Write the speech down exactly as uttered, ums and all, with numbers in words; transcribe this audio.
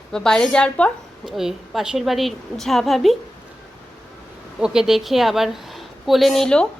বাইরে যাওয়ার পর ওই পাশের বাড়ির ঝা ভাবি ওকে দেখে আবার কোলে নিল।